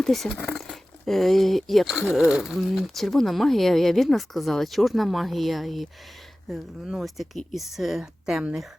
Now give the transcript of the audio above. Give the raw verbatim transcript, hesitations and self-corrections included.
Як червона магія, я вірно сказала, чорна магія і, ну, ось такі із темних.